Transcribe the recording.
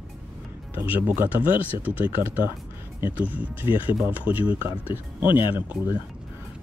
Także bogata wersja. Tutaj karta, nie, tu dwie chyba wchodziły karty. No nie wiem, kurde.